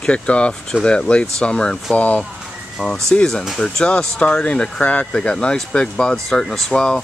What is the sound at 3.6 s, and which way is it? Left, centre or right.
Speech, centre.